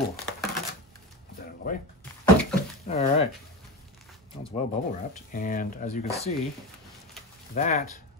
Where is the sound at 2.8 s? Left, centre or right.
Centre.